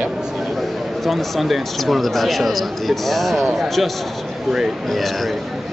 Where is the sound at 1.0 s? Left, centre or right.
Centre.